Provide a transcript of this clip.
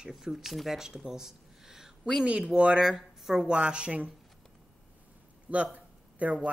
Your fruits and vegetables. We need water for washing. Look, they're